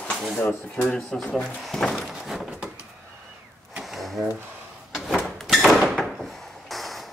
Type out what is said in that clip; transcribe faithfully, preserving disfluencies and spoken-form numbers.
We got a security system right here.